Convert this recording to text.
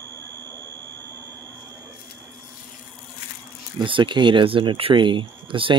The cicadas in a tree, the same.